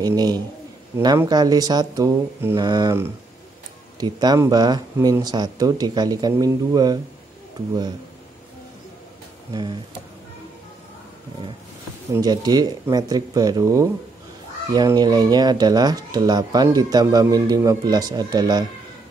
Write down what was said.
Ini 6 kali 1 6 ditambah min 1 dikalikan min 2 2. Nah, menjadi metrik baru yang nilainya adalah 8 ditambah min 15 adalah